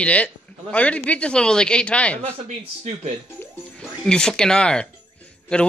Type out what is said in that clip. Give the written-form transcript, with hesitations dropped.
It. I already beat this level like 8 times. Unless I'm being stupid. You fucking are. Gotta.